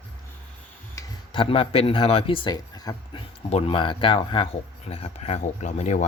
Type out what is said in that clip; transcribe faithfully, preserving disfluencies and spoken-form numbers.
ถัดมาเป็นฮานอยพิเศษนะครับ บนมา เก้าห้าหก นะครับ ห้าหก เราไม่ได้วาง